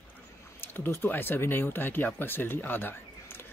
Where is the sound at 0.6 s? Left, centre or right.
Left.